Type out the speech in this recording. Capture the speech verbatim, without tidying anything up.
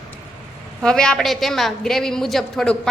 હવે આપણે તેમાં ગ્રેવી મુજબ થોડુંક.